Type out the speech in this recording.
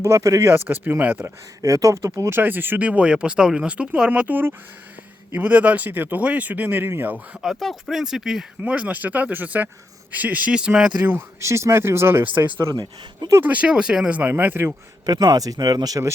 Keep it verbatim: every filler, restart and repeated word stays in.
Була перев'язка з пів метра. Е, Тобто, виходить, сюди во я поставлю наступну арматуру і буде далі йти. Того я сюди не рівняв. А так, в принципі, можна вважати, що це шість метрів, шість метрів залив з цієї сторони. Ну, тут лишилося, я не знаю, метрів п'ятнадцять, мабуть, ще лишилося.